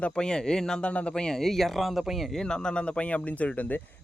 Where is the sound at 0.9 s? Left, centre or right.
Left.